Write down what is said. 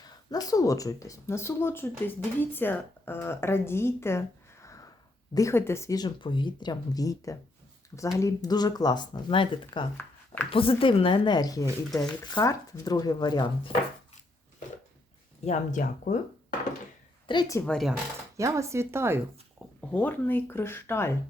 Насолоджуйтесь, насолоджуйтесь, дивіться, радійте, дихайте свіжим повітрям, мрійте. Взагалі дуже класно. Знаєте, така позитивна енергія йде від карт. Другий варіант. Я вам дякую. Третій варіант. Я вас вітаю. Горний кришталь.